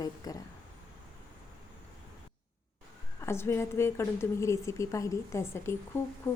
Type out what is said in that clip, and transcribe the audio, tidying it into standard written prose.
करा. आज वेळात वेळ काढून तुम्ही ही रेसिपी पाहिली त्यासाठी खूप खूप.